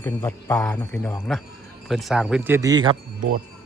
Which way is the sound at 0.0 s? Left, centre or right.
Centre.